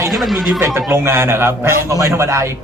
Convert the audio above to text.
ที่มันมี defect จากโรงงานนะครับแพงกว่าใบธรรมดาอีก